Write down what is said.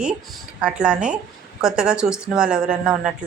అట్లానే కొత్తగా చూస్తున్న వాళ్ళు ఎవరన్నా ఉన్నట్లు.